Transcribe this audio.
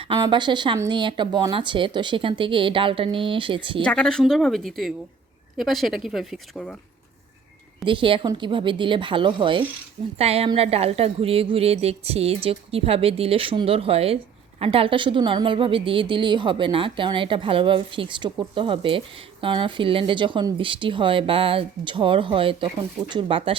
আমার বাসার সামনেই একটা বন আছে, তো সেখান থেকে এই ডালটা নিয়ে এসেছি। জায়গাটা সুন্দরভাবে দিতে হইব। এবার সেটা কীভাবে ফিক্সড করবা? দেখি এখন কিভাবে দিলে ভালো হয়। তাই আমরা ডালটা ঘুরিয়ে ঘুরিয়ে দেখছি যে কিভাবে দিলে সুন্দর হয়। আর ডালটা শুধু নর্মালভাবে দিয়ে দিলেই হবে না, কেননা এটা ভালোভাবে ফিক্সডও করতে হবে। কেননা ফিনল্যান্ডে যখন বৃষ্টি হয় বা ঝড় হয় তখন প্রচুর বাতাস।